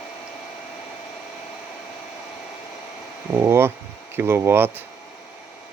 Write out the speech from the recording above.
О, кіловат.